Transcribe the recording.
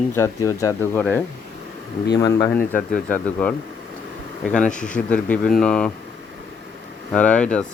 জাতীয় জাদুঘরে, বিমান বাহিনী জাতীয় জাদুঘর। এখানে শিশুদের বিভিন্ন রাইড আছে।